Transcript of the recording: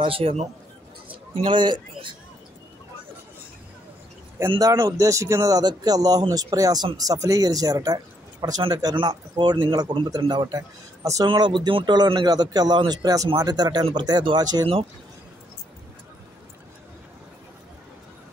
ചെയ്യുന്നു. നിങ്ങൾ എന്താണ് ഉദ്ദേശിക്കുന്നത് അതൊക്കെ അള്ളാഹു നിഷ്പ്രയാസം സഫലീകരിച്ച് തരട്ടെ. പടച്ചവന്റെ കരുണ എപ്പോഴും നിങ്ങളെ കുടുംബത്തിലുണ്ടാവട്ടെ. അസുഖങ്ങളോ ബുദ്ധിമുട്ടുകളോ ഉണ്ടെങ്കിൽ അതൊക്കെ അള്ളാഹു നിഷ്പ്രയാസം മാറ്റിത്തരട്ടെ എന്ന് പ്രത്യേക ദുആ ചെയ്യുന്നു.